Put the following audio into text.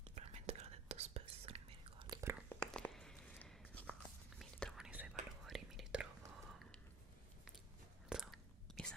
Probabilmente ve l'ho detto spesso, non mi ricordo, però mi ritrovo nei suoi valori, mi ritrovo, non so, mi sembra.